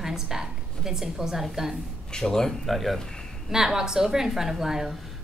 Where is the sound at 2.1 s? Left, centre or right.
Centre.